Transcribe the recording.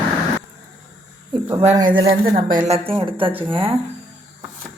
இப்போ பாருங்கள், இதுலேருந்து நம்ம எல்லாத்தையும் எடுத்தாச்சுங்க.